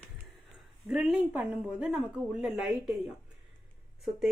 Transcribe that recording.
Grilling பண்ணும்போது நமக்கு உள்ள லைட் எரியும். ஸோ.